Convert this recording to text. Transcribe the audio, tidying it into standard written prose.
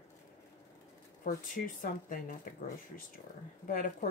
For $2 something at the grocery store. But of course,